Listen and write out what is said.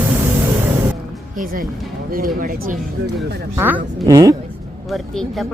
हे झाली व्हिडिओ काढायची. हा. हम्म? वरती एकदा.